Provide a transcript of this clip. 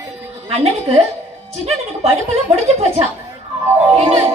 அண்ணனுக்கு சின்ன அண்ணனுக்கு படிப்பெல்லாம் முடிஞ்சு போச்சா? இன்னும்.